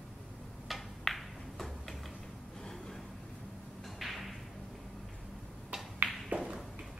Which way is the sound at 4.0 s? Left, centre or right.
Centre.